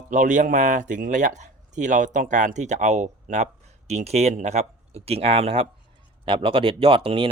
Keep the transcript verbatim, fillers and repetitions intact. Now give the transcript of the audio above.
เราเลี้ยงมาถึงระยะที่เราต้องการที่จะเอานะครับ กิ่งเคนนะครับ กิ่งอาร์มนะครับ นะครับเราก็เด็ดยอดตรงนี้